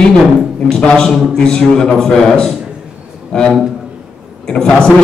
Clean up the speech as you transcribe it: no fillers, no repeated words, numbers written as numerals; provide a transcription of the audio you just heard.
In international issues and affairs, and in a fascination.